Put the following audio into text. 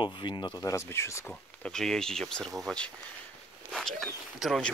Powinno to teraz być wszystko. Także jeździć, obserwować. Czekaj, trąć.